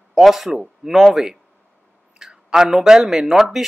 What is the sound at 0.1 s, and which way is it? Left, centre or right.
Speech, centre.